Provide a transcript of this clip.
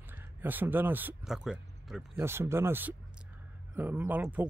Ja sam danas Tako je, prvi put. Ja sam danas malo.